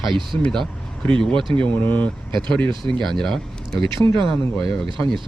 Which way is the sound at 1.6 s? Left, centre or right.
Left.